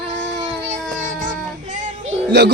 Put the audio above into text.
Lagot.